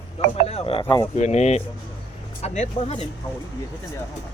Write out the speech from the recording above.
จองไปแล้ว ค่ำคืนนี้ อันเน็ตบ่ทันเห็นเขาอยู่ดีเฮ็ดจังได๋เฮา